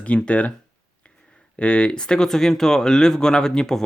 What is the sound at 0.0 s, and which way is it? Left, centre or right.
Speech, centre.